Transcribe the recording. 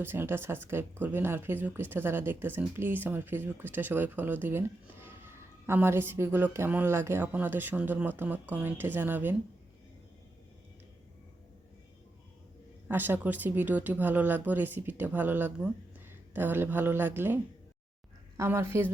চ্যানেলটা সাবস্ক্রাইব করবেন। আর ফেসবুক পেজটা যারা দেখতেছেন, প্লিজ আমার ফেসবুক পেজটা সবাই ফলো দিবেন। আমার রেসিপিগুলো কেমন লাগে আপনাদের সুন্দর মতামত কমেন্টে জানাবেন। আশা করছি ভিডিওটি ভালো লাগবে, রেসিপিটা ভালো লাগবে। তাহলে ভালো লাগলে আমার ফেসবুক।